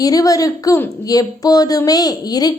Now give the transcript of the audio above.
இருவருக்கும் எப்போதுமே.